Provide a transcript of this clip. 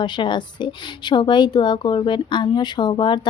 আছে। সবাই দোয়া করবেন, আমিও সবার।